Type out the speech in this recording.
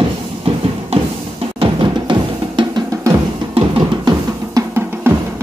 (no speech)